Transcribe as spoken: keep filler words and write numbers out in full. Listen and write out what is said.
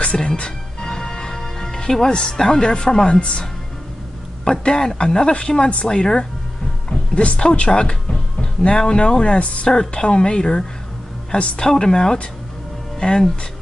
Accident. He was down there for months. But then, another few months later, this tow truck, now known as Sir Tow Mater, has towed him out, and.